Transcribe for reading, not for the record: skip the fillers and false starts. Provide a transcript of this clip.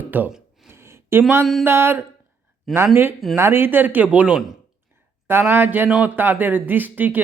ইমানদার নারীদেরকে বলুন, তারা যেন তাদের দৃষ্টিকে।